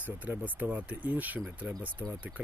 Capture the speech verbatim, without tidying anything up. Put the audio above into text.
Треба ставати іншими, треба ставати.